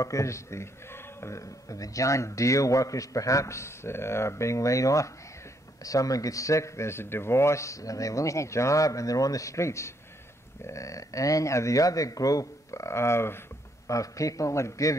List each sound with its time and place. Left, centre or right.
0.0 s a man's voice: left
13.8 s speech: left